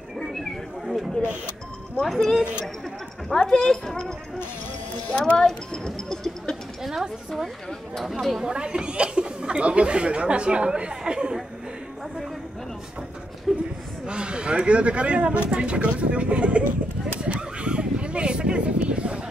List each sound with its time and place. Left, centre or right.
0.2 s a sound: centre
2.0 s speech: centre
5.2 s speech: centre
6.8 s speech: centre
8.5 s speech: centre
13.5 s speech: centre
14.0 s speech: centre
17.2 s a sound: right